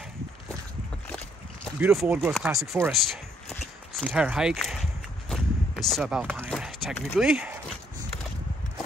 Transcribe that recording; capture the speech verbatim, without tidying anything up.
Beautiful old growth classic forest. This entire hike is subalpine, technically.